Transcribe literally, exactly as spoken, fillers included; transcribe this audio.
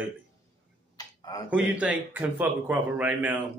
Who you think can fuck with Crawford right now?